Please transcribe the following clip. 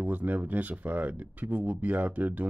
It was never gentrified. People would be out there doing.